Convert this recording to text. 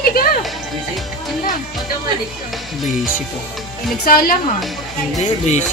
Halika. Ano? Basic oh. Ay, nagsala man. Hindi, basic.